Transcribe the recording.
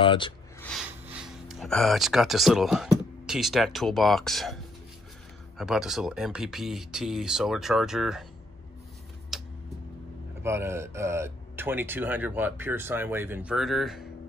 It's got this little TSTAK toolbox. I bought this little MPPT solar charger. I bought a 2200 watt pure sine wave inverter.